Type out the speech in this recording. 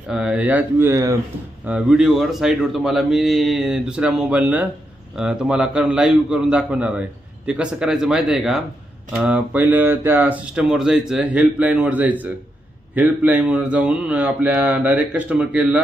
या व्हिडिओवर साईटवर तुम्हाला मी दुसऱ्या मोबाईलनं तुम्हाला लाईव्ह करून दाखवणार आहे. ते कसं करायचं माहीत आहे का? पहिलं त्या सिस्टमवर जायचं, हेल्पलाईनवर जायचं. हेल्पलाईनवर जाऊन आपल्या डायरेक्ट कस्टमर केअरला.